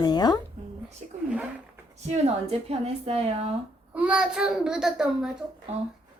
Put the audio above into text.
네요. 씻으면 돼. 시우는 언제 편했어요? 엄마 손 묻었다 엄마도. 어.